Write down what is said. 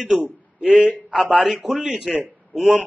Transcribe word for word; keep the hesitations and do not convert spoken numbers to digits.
કીધું, એ આ બારી ખુલ્લી છે, હું આમ.